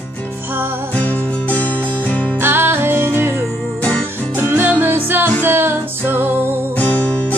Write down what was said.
Of heart. I knew the members of the soul.